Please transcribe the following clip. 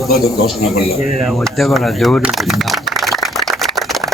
উদ্বোধক ঘোষণা করলাম। মধ্যপাড়া জহুরুল ইসলাম।